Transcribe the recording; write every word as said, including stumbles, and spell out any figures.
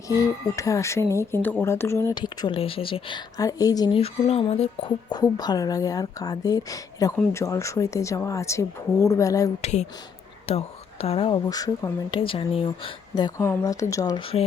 উঠে আসেনি, কিন্তু ওরা দুজনে ঠিক চলে এসেছে। আর এই জিনিসগুলো আমাদের খুব খুব ভালো লাগে। আর কাদের এরকম জল সইতে যাওয়া আছে ভোরবেলায় উঠে, তো তারা অবশ্যই কমেন্টে জানিও। দেখো আমরা তো জল সয়ে।